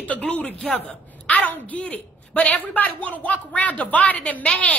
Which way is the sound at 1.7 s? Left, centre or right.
Left.